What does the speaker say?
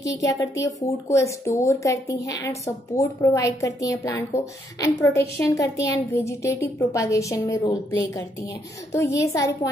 कि क्या करती है, फूड को स्टोर करती हैं and support provide करती हैं प्लांट को, एंड प्रोटेक्शन करती हैं and vegetative propagation में रोल प्ले करती हैं। तो ये सारे।